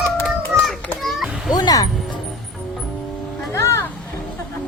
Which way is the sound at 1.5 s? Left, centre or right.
Left.